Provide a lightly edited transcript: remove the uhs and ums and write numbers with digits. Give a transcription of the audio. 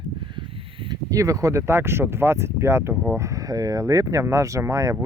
І виходить так, що 25 липня в нас вже має бути.